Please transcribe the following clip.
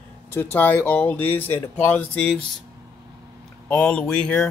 to tie all this and the positives all the way here.